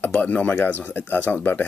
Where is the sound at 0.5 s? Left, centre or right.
Left.